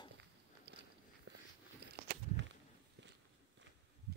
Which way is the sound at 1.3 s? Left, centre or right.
Right.